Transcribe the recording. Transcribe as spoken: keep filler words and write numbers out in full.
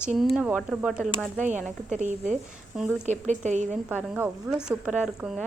சின்ன water bottle மாதிரி தான் எனக்கு தெரியுது. உங்களுக்கு எப்படி தெரியுதுன்னு பாருங்கள். அவ்வளோ சூப்பராக இருக்குங்க.